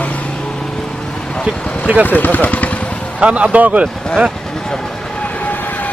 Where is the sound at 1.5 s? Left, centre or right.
Left.